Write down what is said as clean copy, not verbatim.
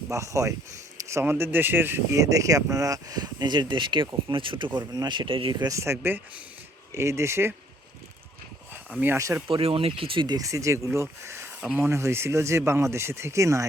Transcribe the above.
বা হয়। সো আমাদের দেশের ইয়ে দেখে আপনারা নিজের দেশকে কখনো ছোটো করবেন না, সেটাই রিকোয়েস্ট থাকবে। এই দেশে আমি আসার পরে অনেক কিছুই দেখছি যেগুলো মনে হয়েছিল যে বাংলাদেশে থেকে না।